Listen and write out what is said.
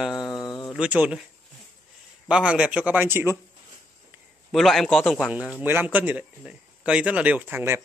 Đuôi chồn thôi. Bao hàng đẹp cho các anh chị luôn. Mỗi loại em có tầm khoảng 15 cân gì đấy. Đấy. Cây rất là đều, thẳng đẹp.